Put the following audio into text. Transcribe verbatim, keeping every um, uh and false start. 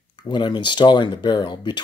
When I'm installing the barrel, between